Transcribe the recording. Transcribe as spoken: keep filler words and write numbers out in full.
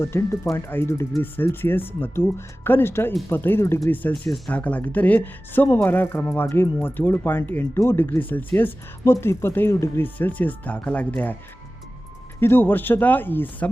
ಮೂವತ್ತೆಂಟು ಪಾಯಿಂಟ್ ಐದು degree Celsius ಮತ್ತು ಕನಿಷ್ಠ ಇಪ್ಪತ್ತೈದು ಡಿಗ್ರಿ ಸೆಲ್ಸಿಯಸ್ ದಾಖಲಾಗಿದ್ದರೆ, ಸೋಮವಾರ ಕ್ರಮವಾಗಿ ಮೂವತ್ತೇಳು ಪಾಯಿಂಟ್ ಎಂಟು ಡಿಗ್ರಿ ಸೆಲ್ಸಿಯಸ್ ಮತ್ತು ಇಪ್ಪತ್ತೈದು ಡಿಗ್ರಿ ಸೆಲ್ಸಿಯಸ್ ದಾಖಲಾಗಿದೆ. ಇದು ವರ್ಷದ ಈ ಸಮಯ.